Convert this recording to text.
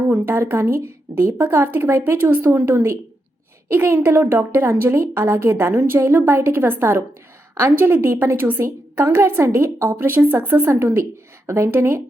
ఉంటారు. కానీ దీప కార్తిక్ వైపే చూస్తూ ఉంటుంది. ఇక ఇంతలో డాక్టర్ అంజలి అలాగే ధనుంజయులు బయటికి వస్తారు. అంజలి దీపని చూసి కంగ్రాట్స్ అండి, ఆపరేషన్ సక్సెస్ అంటుంది. వెంటనే.